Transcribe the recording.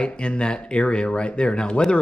In that area right there. Now, whether